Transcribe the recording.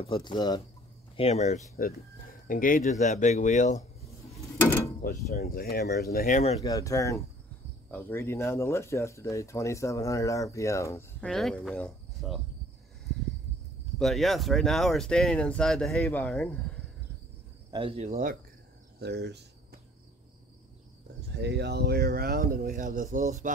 It puts the hammers, it engages that big wheel, which turns the hammers, and the hammer's got to turn. I was reading on the list yesterday, 2,700 RPMs. Really? Hammer mill. So, but yes, right now we're standing inside the hay barn. As you look, there's hay all the way around, and we have this little spot.